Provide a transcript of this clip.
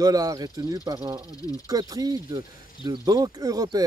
Dollar est tenu par une coterie de banques européennes.